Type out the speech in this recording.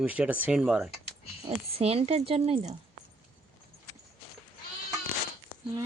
মিষ্টি একটা সেন্ট বাড়ায়। ওই সেন্টের জন্যই দাও।